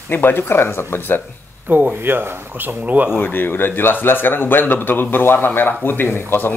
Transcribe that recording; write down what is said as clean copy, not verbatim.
Ini baju keren, Ustaz, baju Ustaz. Oh iya, 02. Udah jelas-jelas sekarang Ubayan udah betul-betul berwarna merah putih nih, 02.